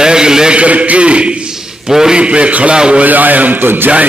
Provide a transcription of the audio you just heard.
Bag लेकर के पौड़ी पे खड़ा हो जाए, हम तो जाएं।